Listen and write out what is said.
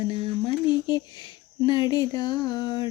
ಮನೆಗೆ ನಡೆದಾಡು.